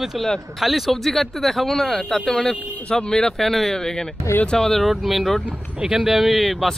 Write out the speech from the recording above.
চলে আসো। খালি সবজি কাটতে দেখাবো না, তাতে মানে সব মেয়েরা ফ্যান হয়ে যাবে এখানে। এই হচ্ছে আমাদের road, main road. এখান দিয়ে আমি বাসে।